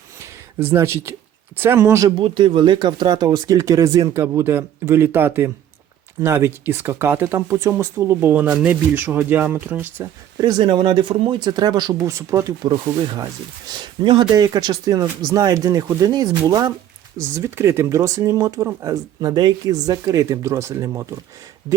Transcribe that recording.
Значить, це може бути велика втрата, оскільки резинка буде вилітати навіть і скакати там по цьому стволу, бо вона не більшого діаметру, ніж це. Резина, вона деформується, треба, щоб був супротив порохових газів. В нього деяка частина знайдених одиниць була з відкритим дросельним отвором, а на деякі з закритим дросельним отвором.